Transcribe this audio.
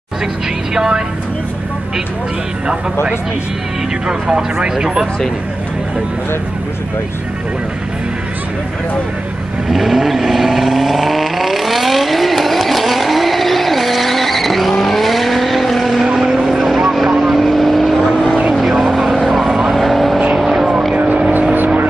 6 GTI ND number plate. Gee, you drove far to race, Hulle nie sê nie. Kyk, hulle moes dit wys. Daaronder.